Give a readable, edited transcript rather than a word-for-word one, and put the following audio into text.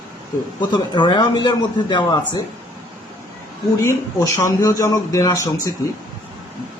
তো প্রথমে রেওয়া মিলের মধ্যে দেওয়া আছে কুড়িল ও সন্দেহজনক দেনা সঞ্চিতি।